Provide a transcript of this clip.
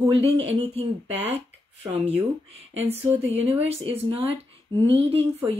Holding anything back from you. And so the universe is not needing for